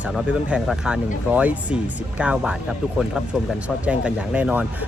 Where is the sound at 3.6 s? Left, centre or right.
Centre.